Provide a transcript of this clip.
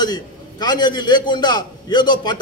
కానీ అది లేకుండా ఏదో.